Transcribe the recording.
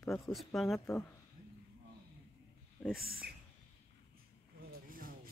Bagus banget tuh. Wis.